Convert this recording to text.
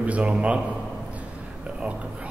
Önbizalommal. A